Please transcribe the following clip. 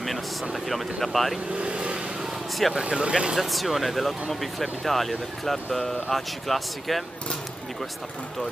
Meno 60 km da Bari, sia perché l'organizzazione dell'Automobile Club Italia, del club AC Classiche, di questa appunto.